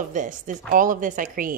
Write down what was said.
All of this I create.